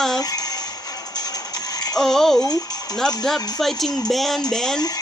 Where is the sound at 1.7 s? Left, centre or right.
Left.